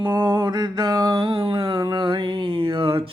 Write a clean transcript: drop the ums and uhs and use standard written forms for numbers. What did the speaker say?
মোর ডানা নাই।